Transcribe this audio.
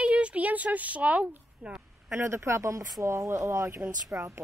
Are you being so slow? No. I know the problem before, little arguments sprout.